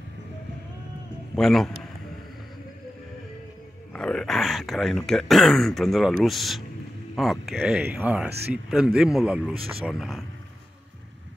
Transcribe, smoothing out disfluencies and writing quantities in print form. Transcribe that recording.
Bueno, a ver, ah, caray, no quiere prender la luz. Ok, ahora sí prendimos la luz, zona.